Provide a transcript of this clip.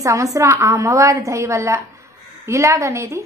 సంవత్సరం ఆ అమ్మవారి దయ వల్ల ఇలాగనేది.